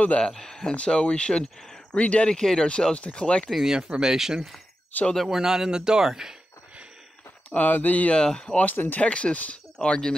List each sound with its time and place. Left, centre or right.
0.3 s speech: centre
0.7 s speech: left
2.2 s speech: centre
3.6 s a man's voice: centre
4.9 s speech: left
5.3 s a man's voice: centre
7.5 s speech: left
8.1 s speech: left
8.7 s speech: left
9.0 s speech: left
9.8 s speech: centre